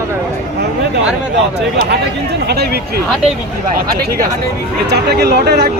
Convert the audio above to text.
ফার্মে দেওয়া যাবে। আচ্ছা, এগুলো হাটে কিনছেন, হাটে বিক্রি? হাটেই বিক্রি ভাই। হাটে আচ্ছা, ঠিক আছে। হাটেই বিক্রি। এই চারটা কি লটে রাখবেন?